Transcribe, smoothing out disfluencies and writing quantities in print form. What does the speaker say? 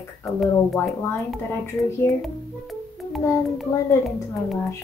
A little white line that I drew here, and then blend it into my lash.